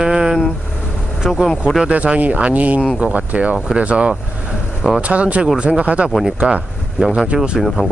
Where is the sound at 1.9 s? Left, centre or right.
Right.